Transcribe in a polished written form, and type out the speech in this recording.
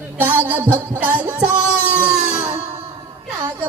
काग भक्तांचा, काग.